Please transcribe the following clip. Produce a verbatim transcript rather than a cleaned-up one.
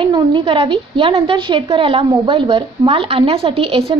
नोंदणी करावी. यानंतर शेतकऱ्याला मोबाईलवर माल आणण्यासाठी एस एम.